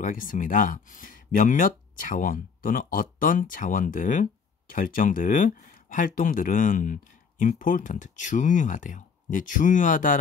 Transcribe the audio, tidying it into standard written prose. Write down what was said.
하겠습니다. 몇몇 자원 또는 어떤 자원들, 결정들, 활동들은 important, 중요하대요. 이제 중요하다.